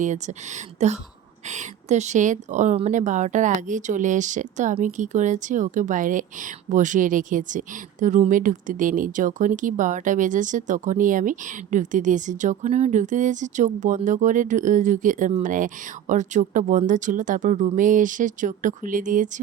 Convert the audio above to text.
দিয়েছে। তো তো সে মানে 12টার আগেই চলে এসছে। তো আমি কি করেছি, ওকে বাইরে বসিয়ে রেখেছি, তো রুমে ঢুকতে দিইনি। যখন কি 12টা বেজেছে তখনই আমি ঢুকতে দিয়েছি। যখন আমি ঢুকতে দিয়েছি চোখ বন্ধ করে ঢুকে, মানে ওর চোখটা বন্ধ ছিল, তারপর রুমে এসে চোখটা খুলে দিয়েছি।